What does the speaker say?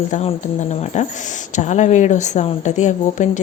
ఉంటుందన్నమాట. చాలా వేడి వస్తూ ఉంటుంది. అవి ఓపెన్.